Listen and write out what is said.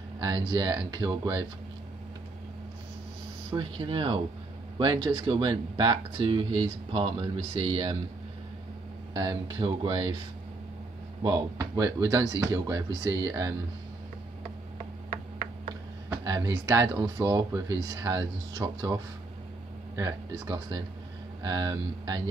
And yeah, and Kilgrave. Freaking hell. When Jessica went back to his apartment, we see Kilgrave. Well, we don't see Kilgrave, we see his dad on the floor with his hands chopped off. Yeah, disgusting. And